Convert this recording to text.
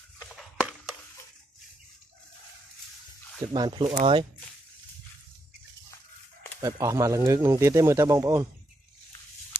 ចិត្តបានភ្លក់ហើយបែបអស់មកល្ងើកនឹងទៀតទេមើលទៅបងប្អូន។